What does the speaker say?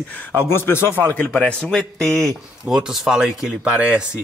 Algumas pessoas falam que ele parece um ET, outros falam aí que ele parece